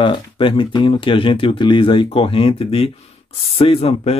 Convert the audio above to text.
Permitindo que a gente utilize aí corrente de 6 A.